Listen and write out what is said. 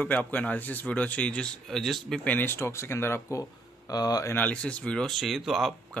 पे आपको analysis video चाहिए, जिस भी पेनी स्टॉक्स के अंदर आपको एनालिसिस वीडियोस चाहिए तो आप।